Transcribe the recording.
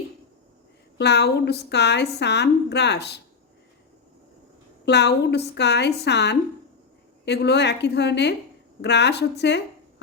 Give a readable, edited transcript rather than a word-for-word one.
Cloud, sky, sun, grass. Cloud, sky, sun এগুলো একই ধরনের। গ্রাস হচ্ছে।